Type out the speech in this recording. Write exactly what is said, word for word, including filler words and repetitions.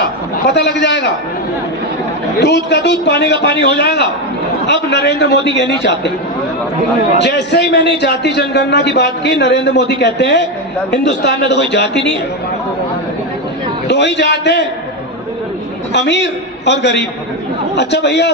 पता लग जाएगा, दूध का दूध पानी का पानी हो जाएगा। अब नरेंद्र मोदी ये नहीं चाहते। जैसे ही मैंने जाति जनगणना की बात की, नरेंद्र मोदी कहते हैं हिंदुस्तान में तो कोई जाति नहीं है, दो ही जात है, अमीर और गरीब। अच्छा भैया।